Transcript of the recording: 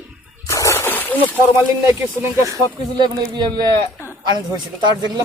কোনো ফরমালিন নাই, কিছু নেই, সব কিছু মানে আনন্দ হয়েছিল তার যেগুলো।